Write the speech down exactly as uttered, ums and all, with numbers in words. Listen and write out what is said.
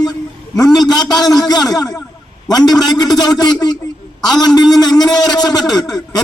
മുന്നിൽ കാട്ടാന നിൽക്കുകയാണ്. വണ്ടി ബ്രേക്കിട്ട് ചവിട്ടി. ആ വണ്ടിയിൽ നിന്ന് എങ്ങനെയോ രക്ഷപ്പെട്ട്.